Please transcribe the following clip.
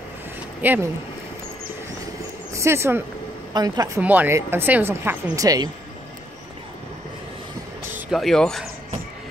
Yeah, I mean, sits on platform 1, the same as on platform 2. Just got your